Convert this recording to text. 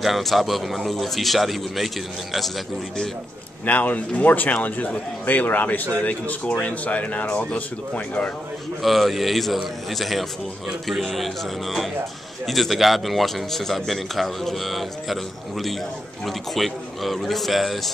Got on top of him. I knew if he shot it, he would make it, and that's exactly what he did. Now, more challenges with Baylor, obviously. They can score inside and out. All goes through the point guard. Yeah, he's a handful, Peter is, and he's just a guy I've been watching since I've been in college. He's got a really, really quick, really fast.